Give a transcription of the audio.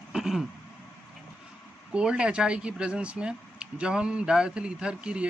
Cold HI की presence में जब हम डायथिल ईथर की